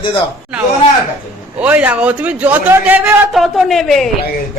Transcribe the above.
দিয়ে দাও। না। ওই দেখো, তুমি যত দেবে ও তত নেবে।